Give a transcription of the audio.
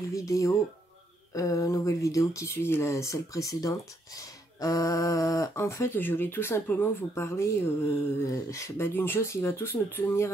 Vidéo, nouvelle vidéo qui suit celle précédente. En fait, je voulais tout simplement vous parler d'une chose qui va tous nous tenir.